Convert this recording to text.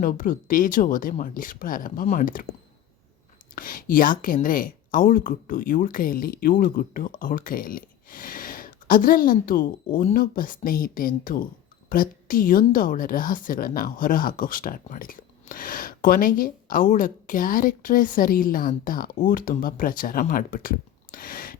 ಒಬ್ಬರು ತೇಜೋವಧೆ ಮಾಡಲಿಕ್ಕೆ ಪ್ರಾರಂಭ ಮಾಡಿದರು. ಯಾಕೆಂದರೆ ಅವಳ ಗುಟ್ಟು ಇವಳ ಕೈಯಲ್ಲಿ, ಇವಳ ಗುಟ್ಟು ಅವಳ ಕೈಯಲ್ಲಿ. ಅದರಲ್ಲಂತೂ ಒಂದೊಬ್ಬ ಸ್ನೇಹಿತೆ ಅಂತೂ ಪ್ರತಿಯೊಂದು ಅವಳ ರಹಸ್ಯಗಳನ್ನು ಹೊರ ಹಾಕೋಕೆ ಸ್ಟಾರ್ಟ್ ಮಾಡಿದ್ಲು. ಕೊನೆಗೆ ಅವಳ ಕ್ಯಾರೆಕ್ಟ್ರೇ ಸರಿ ಇಲ್ಲ ಅಂತ ಊರು ತುಂಬ ಪ್ರಚಾರ ಮಾಡಿಬಿಟ್ಲು.